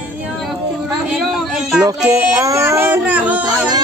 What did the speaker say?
Los que han.